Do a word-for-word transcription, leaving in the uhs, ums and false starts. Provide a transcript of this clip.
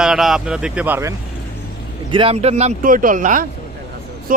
জায়গাটা আপনারা দেখতে পারবেন। গ্রামটার নাম টইটল না?